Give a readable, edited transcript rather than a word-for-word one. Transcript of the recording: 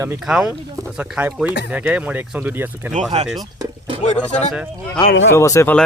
আমি খাওঁ, তাৰপিছত খাই কৰি ধুনীয়াকৈ মই ৰিয়েকশ্যনটো দি আছোঁ কেনেকুৱা আছে টেষ্ট। আছে চব আছে এইফালে।